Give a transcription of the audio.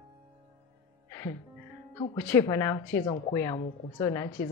Kan ku ce fa na ce zan koya muku, so na ce.